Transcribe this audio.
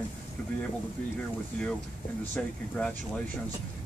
To be able to be here with you and to say congratulations.